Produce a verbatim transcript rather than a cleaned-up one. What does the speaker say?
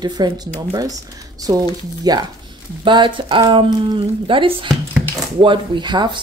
Different numbers. So yeah, but um that is what we have.